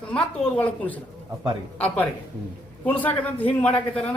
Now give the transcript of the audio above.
ಮತ್ತೆ ಹೋದ್ ಒಳಗೆ ಕುಣಿಸಿದ. ಅಪ್ಪಾರಿಗೆ. ಅಪ್ಪರಿಗೆ ಕುಣಸಾಕತ್ತಂತ ಹಿಂಗ್ ಮಾಡಾಕತ್ತಾರ.